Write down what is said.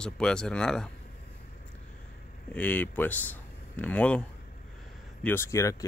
Se puede hacer nada. Y pues, ni modo. Dios quiera que